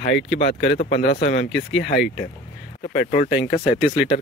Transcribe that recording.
Height की बात करें तो 1500 mm की इसकी हाइट है। तो पेट्रोल टैंक का 37 लीटर।